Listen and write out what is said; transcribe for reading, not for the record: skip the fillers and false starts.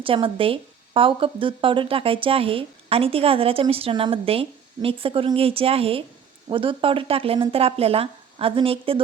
त्यामध्ये पाव कप दूध पावडर टाकायचे आहे आणि ती गाजराच्या मिश्रणामध्ये मिक्स करून घ्यायची आहे व दूध पावडर टाकल्यानंतर आपल्याला अजून 1 ते